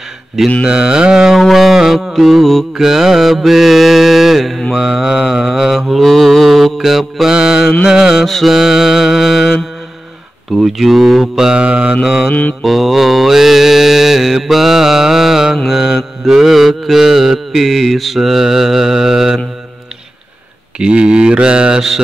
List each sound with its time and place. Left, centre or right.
0.7 s mantra: centre
1.4 s a sound: centre
2.1 s mantra: centre
10.5 s speech: centre
11.4 s mantra: right
12.0 s mantra: centre
12.3 s mantra: left
12.6 s mantra: centre
20.8 s mantra: centre